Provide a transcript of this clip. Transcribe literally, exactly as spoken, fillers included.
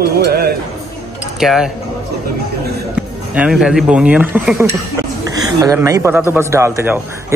वो है। क्या है? एमी फैजी बोंगी है ना। अगर नहीं पता तो बस डालते जाओ।